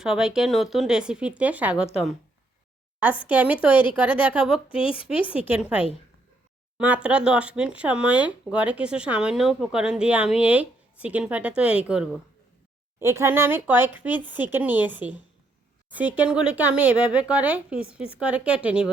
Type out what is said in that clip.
সবাইকে নতুন রেসিপিতে স্বাগতম। আজকে আমি তৈরি করে দেখাবো crispy chicken fry. মাত্র 10 মিনিট সময়ে ঘরে কিছু সামান্য উপকরণ দিয়ে আমি এই চিকেন ফ্রাইটা তৈরি করব। এখানে আমি কয়েক পিস চিকেন নিয়েছি। চিকেনগুলিকে আমি এভাবে করে পিস পিস করে কেটে নিব।